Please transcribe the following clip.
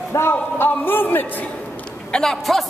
Now, our movement and our process.